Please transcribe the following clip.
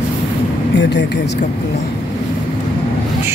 ये देखें इसका पल्ला।